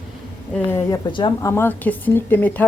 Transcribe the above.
Yapacağım ama kesinlikle metal.